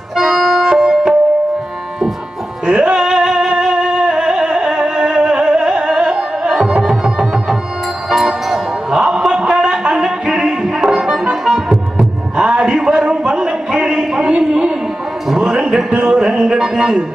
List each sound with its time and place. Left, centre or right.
0.1 s music: centre
2.6 s music: centre
12.4 s a sound: right
15.4 s music: centre